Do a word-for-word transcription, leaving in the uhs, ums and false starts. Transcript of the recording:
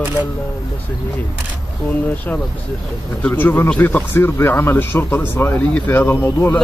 للمسيحيين، وان شاء الله بصير خير. انت بتشوف انه في تقصير بعمل الشرطة الإسرائيلية في هذا الموضوع؟ لا.